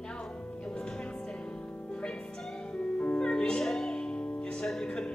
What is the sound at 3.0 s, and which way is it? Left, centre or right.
Music, left.